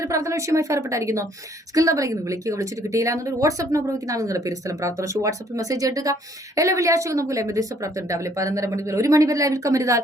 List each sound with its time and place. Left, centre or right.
0.0 s speech: right